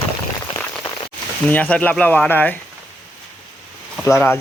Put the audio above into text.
आणि या साईडला आपला वाडा आहे, आपला राज.